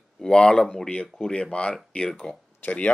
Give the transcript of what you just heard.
வாழ முடியக்கூடிய மாதிரி இருக்கும். சரியா?